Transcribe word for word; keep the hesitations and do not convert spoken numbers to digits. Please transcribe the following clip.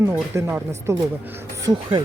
Ординарне столове сухе.